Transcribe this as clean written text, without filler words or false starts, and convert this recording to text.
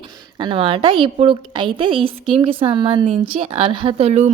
అన్నమాట. ఇప్పుడు అయితే ఈ స్కీమ్కి సంబంధించి అర్హతలు.